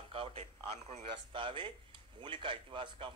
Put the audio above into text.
ලංකාවට එන්නේ. ආණ්ඩුක්‍රම ව්‍යවස්ථාවේ මූලික අයිතිවාසිකම්.